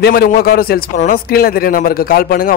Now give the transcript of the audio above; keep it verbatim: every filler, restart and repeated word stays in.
இதே மாதிரி உங்கள் காரும் சேல்ஸ் பண்ணணும்னா ஸ்க்ரீனில் தெரிய நம்பருக்கு கால் பண்ணுங்கள்.